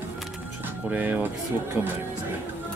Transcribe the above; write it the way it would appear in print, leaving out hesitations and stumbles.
ちょっとこれはすごく興味ありますね。